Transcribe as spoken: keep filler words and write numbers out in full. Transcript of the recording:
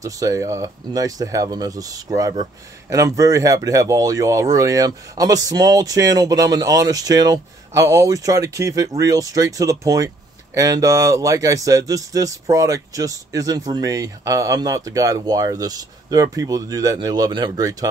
To say, uh, nice to have him as a subscriber. And I'm very happy to have all of you all. I really am. I'm a small channel, but I'm an honest channel. I always try to keep it real, straight to the point. And uh, like I said, this, this product just isn't for me. Uh, I'm not the guy to wire this. There are people that do that and they love it and have a great time.